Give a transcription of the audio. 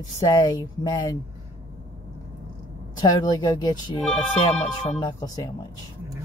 Say, man, totally go get you a sandwich from Knuckle Sandwich.